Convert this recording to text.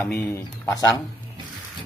Kami pasang.